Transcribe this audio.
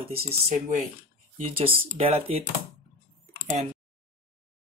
This is same way. You just delete it and.